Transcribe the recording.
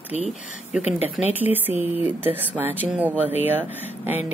You can definitely see the swatching over here, and